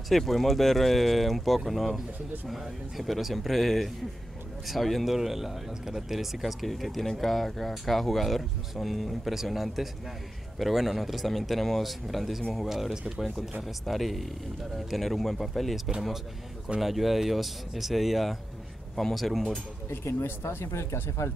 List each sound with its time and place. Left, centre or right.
0.1 s speech: centre
16.8 s speech: centre
19.9 s speech: left